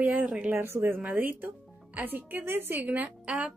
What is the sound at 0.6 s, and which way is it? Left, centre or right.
A woman's voice, right.